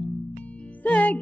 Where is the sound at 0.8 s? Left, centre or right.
Left.